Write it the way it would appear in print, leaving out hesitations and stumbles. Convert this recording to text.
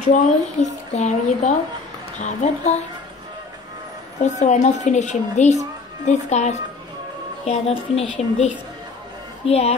Draw his, there you go. Have it like. Also, I not finish him this guy. Yeah, not finish him this. Yeah.